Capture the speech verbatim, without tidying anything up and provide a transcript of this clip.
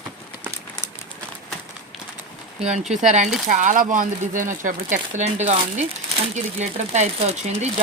ఇదిగోండి, చూసారా అండి? చాలా బాగుంది డిజైన్ వచ్చేప్పటికి, ఎక్సలెంట్గా ఉంది. మనకి ఇది గ్లిటర్ అయితే వచ్చింది.